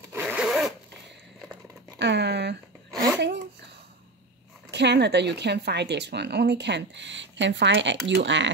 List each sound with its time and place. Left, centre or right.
0.1 s zipper: centre
2.0 s speech: right
3.2 s a sound: right
4.6 s speech: right